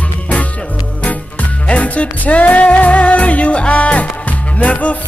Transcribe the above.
And to tell you I never.